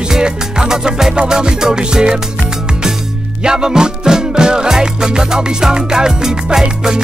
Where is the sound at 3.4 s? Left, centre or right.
Centre.